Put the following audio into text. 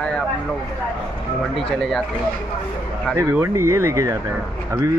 अपन लोग भिवंडी चले जाते हैं। अरे, भिवंडी ये लेके जाता है अभी भी।